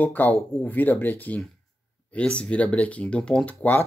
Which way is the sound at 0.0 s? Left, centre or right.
Left.